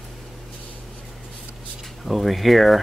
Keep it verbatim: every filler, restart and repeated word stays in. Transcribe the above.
Over here.